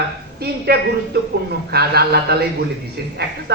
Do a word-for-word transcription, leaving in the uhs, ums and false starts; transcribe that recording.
তিনটা গুরুত্বপূর্ণ কাজ আল্লাহ তাআলাই বলে দিয়েছেন। একটা।